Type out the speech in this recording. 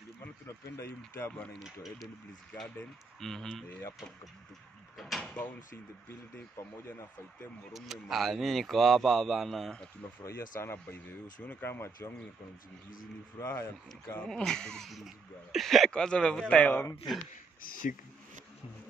Ndio maana tunapenda hii mtaa bana, inaitwa Eden Bliss Garden. Hapa Bounce in the building pamoja na Faite Murume. Ah, mimi niko hapa bana. Na tunafurahia sana by the way. Usione kama macho yangu niko na usingizi, ni furaha ya kufika hapa Eden Bliss bana. Kwanza umevuta hewa mpya. Shika.